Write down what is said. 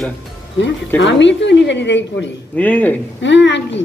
হ্যাঁ, আমি তো নিজে নিজেই করি। নিজে নিজেই? হ্যাঁ, আর কি।